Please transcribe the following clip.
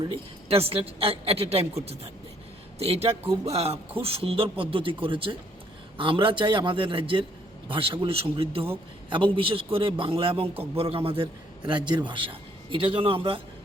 Translate at a time করতে থাকবে। তো এটা খুব খুব সুন্দর পদ্ধতি করেছে। আমরা চাই আমাদের রাজ্যের ভাষাগুলি সমৃদ্ধ হোক এবং বিশেষ করে বাংলা এবং ককবরক আমাদের রাজ্যের ভাষা, এটা যেন আমরা।